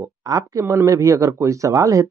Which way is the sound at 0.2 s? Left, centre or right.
Right.